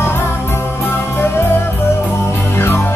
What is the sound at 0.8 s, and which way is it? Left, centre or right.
Music, left.